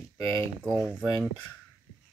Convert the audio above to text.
Begovic.